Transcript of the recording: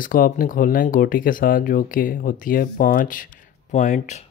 इसको आपने खोलना है गोटी के साथ, जो कि होती है 5 पॉइंट।